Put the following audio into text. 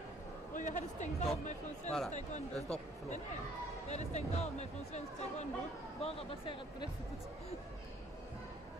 Och jag hade stängt av mig från svensk taekwondo. Stopp, förlåt. Nej, jag hade stängt av mig från svensk taekwondo bara baserat på det fotot.